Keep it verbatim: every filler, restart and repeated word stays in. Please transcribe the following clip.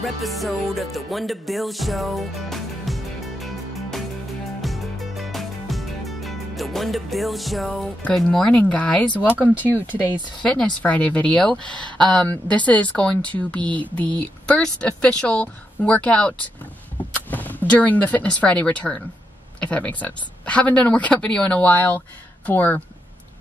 Episode of the Wonder Bill Show. The Wonder Bill Show. Good morning, guys. Welcome to today's Fitness Friday video. Um, this is going to be the first official workout during the Fitness Friday return, if that makes sense. Haven't done a workout video in a while for